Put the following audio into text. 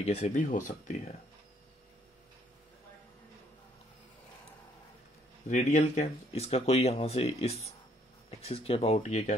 तरीके से भी हो सकती है। रेडियल क्या, इसका कोई यहाँ से इस एक्सिस के अबाउट ये क्या।